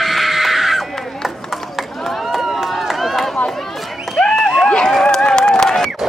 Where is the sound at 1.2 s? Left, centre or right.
Centre.